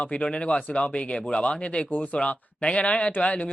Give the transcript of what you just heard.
ဗီဒီယိုနဲ့တကွဆုတောင်းပေးခဲ့ဖူးတာပါ။နှစ်သစ်ကူးဆိုတာနိုင်ငံတိုင်းအတွက်လူ